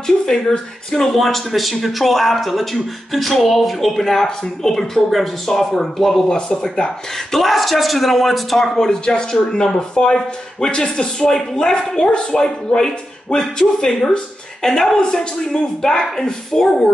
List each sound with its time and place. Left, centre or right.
0.0 s speech: centre
1.1 s a man's voice: centre
6.2 s speech: left
7.3 s a man's voice: centre
8.7 s speech: centre